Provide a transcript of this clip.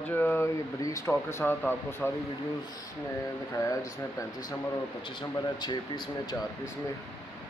आज ये बारीक स्टॉक के साथ आपको सारी वीडियोस में दिखाया है, जिसमें 35 नंबर और 25 नंबर है, 6 पीस में, 4 पीस में।